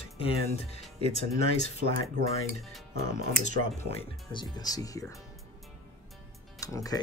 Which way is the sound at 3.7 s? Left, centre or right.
Left.